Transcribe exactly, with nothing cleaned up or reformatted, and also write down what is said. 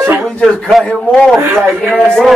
So we just cut him off, like, you know what I'm saying?